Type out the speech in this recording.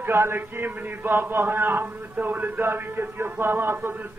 Kalekî minî baba heye emr û tewlida wî ketiye sala 130.